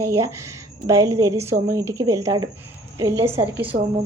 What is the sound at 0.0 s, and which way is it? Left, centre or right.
A woman's voice, centre.